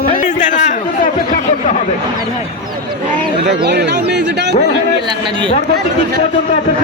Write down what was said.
অপেক্ষা করতে হবে। এটা গোল। গোল হলে পরবর্তী কিক পর্যন্ত অপেক্ষা।